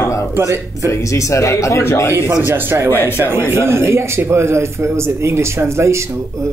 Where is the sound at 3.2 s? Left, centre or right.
Right.